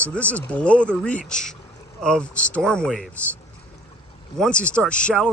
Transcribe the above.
So this is below the reach of storm waves. Once you start shallowing